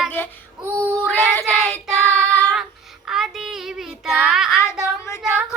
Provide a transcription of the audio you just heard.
উড়ে যাইতাম। আদি পিতা আদম যখন।